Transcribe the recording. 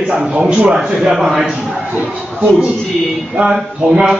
长铜出来，所以要放哪一级？负极。那铜呢？